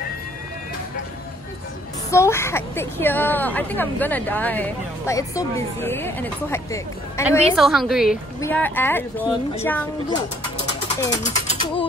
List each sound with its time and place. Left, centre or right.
2.0 s a woman's voice: centre
7.2 s a woman's voice: centre
11.2 s mechanisms: left